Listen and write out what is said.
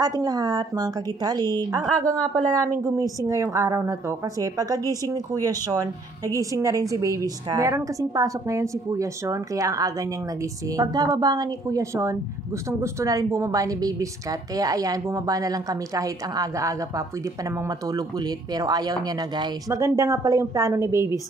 Ating lahat, mga kakitalig. Ang aga nga pala namin gumising ngayong araw na to kasi pagkagising ni Kuya Sean, nagising na rin si Baby Scott. Meron kasing pasok ngayon si Kuya Sean kaya ang aga niyang nagising. Pagkababa nga ni Kuya Sean, gustong gusto na rin bumaba ni Baby Scott kaya ayan, bumaba na lang kami kahit ang aga-aga pa, pwede pa namang matulog ulit pero ayaw niya na guys. Maganda nga pala yung plano ni Baby